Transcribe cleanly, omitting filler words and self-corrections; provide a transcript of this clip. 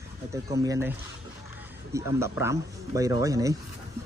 ហើយទៅក៏មាននេះ EM 15 300នេះ។